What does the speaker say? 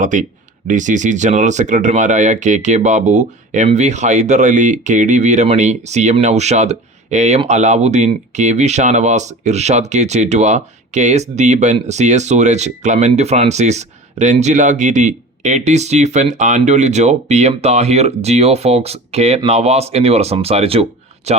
നടത്തി. DCC general സെക്രട്ടറിമാരായ K K Babu, M V Hyder Ali, K D Veeramani, C M Naushad, A M Alauddin, K V Shanavas, Irshad K Chettuva, K S Deepan, C S Sooraj, Clement Francis, Ranjila Giri, A T Stephen, Anto Lijo, P M Thahir, Jio Fox, K Nawaz എന്നിവർ സംസാരിച്ചു.